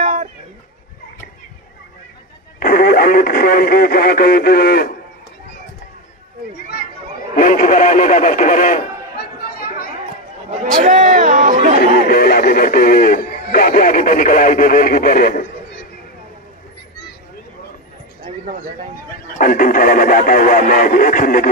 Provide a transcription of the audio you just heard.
श्री अमित सोन जी जहां कहीं भी हो मंच पर आने का कष्ट करें। बॉल आगे बढ़ते हुए काफी आगे तक निकल आई थी गोलकीपर। अंतिम चरण में जाता हुआ मैच 1-0 की।